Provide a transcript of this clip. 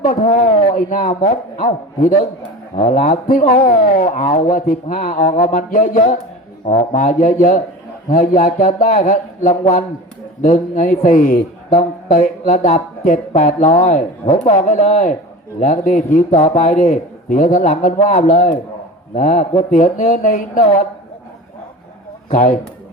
ปะโทไอ้หน้ามด เอาทีหนึ่งเอาละที่โอ้เอาว่า15ออกเอามันเยอะๆออกมาเยอะๆถ้าอยากจะได้ครับรางวัล1 ใน 4ต้องเตะระดับ700-800ผมบอกกันเลย แล้วนี่ทีมต่อไปดิเสียวสันหลังกันวาบเลยนะก๋วยเตี๋ยวเนื้อในโนด ไก่